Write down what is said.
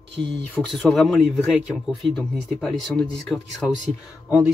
Il faut que ce soit vraiment les vrais qui en profitent. Donc n'hésitez pas à aller sur notre Discord qui sera aussi en